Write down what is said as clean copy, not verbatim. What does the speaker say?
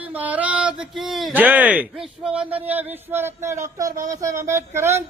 महाराज की जय. विश्ववंदनीय विश्वरत्न डॉक्टर बाबासाहेब आंबेडकरांचा.